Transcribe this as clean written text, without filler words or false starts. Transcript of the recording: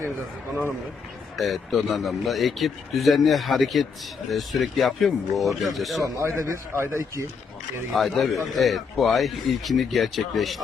Donanımlı. Evet, donanımlı. Ekip düzenli hareket sürekli yapıyor mu bu organizasyon? Devam. Ayda bir, ayda iki. Ayda bir. Evet, bu ay ilkini gerçekleşti.